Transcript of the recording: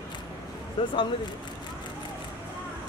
Sir सामने देखिए।